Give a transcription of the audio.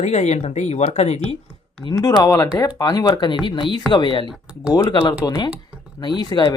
సరిగా ఏంటంటే ఈ వర్క్ అనేది నిండు రావాలంటే పానీ వర్క్ అనేది నైస్గా వేయాలి. గోల్డ్ కలర్తోనే నైస్గా.